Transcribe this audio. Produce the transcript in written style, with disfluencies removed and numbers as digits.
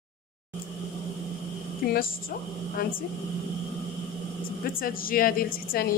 كما شفتوا هانتي ثبت هاد الجهة ديال التحتانيه.